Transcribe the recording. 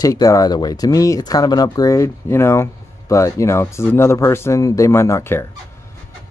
Take that either way. To me, it's kind of an upgrade, you know, but, you know, to another person, they might not care.